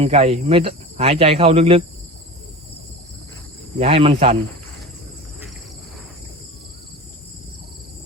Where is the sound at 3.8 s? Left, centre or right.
Centre.